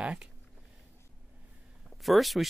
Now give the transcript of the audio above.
First, we